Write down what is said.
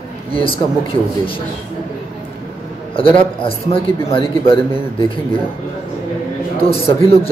ये इसका मुख्य उद्देश्य है। अगर आप अस्थमा की बीमारी के बारे में देखेंगे तो सभी लोग।